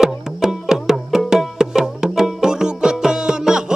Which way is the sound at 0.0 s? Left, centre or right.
Centre.